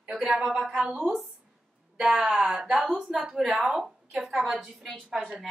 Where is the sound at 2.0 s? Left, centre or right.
Centre.